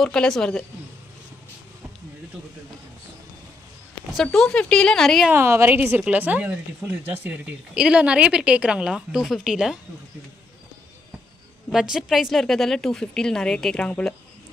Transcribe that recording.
Four colours வருது. இது 250 rupees. So 250யில் நிறையா வெரைட்டிஸ் இருக்குல்ல சார்? நிறைய வெரைட்டி, ஃபுல் ஜாஸ்தி வெரைட்டி இருக்குது. இதில் நிறைய பேர் கேட்குறாங்களா 250யில்? 250. பட்ஜெட் ப்ரைஸில் இருக்கிறதால 250யில் நிறைய கேட்குறாங்க போல்.